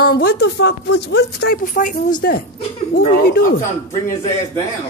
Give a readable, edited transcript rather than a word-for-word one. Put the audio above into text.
What the fuck was, what type of fighting was that? What were you doing? I'm trying to bring his ass down.